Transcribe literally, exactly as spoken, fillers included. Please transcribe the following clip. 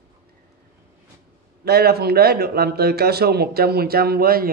Đây là phần đế được làm từ cao su một trăm phần trăm với những.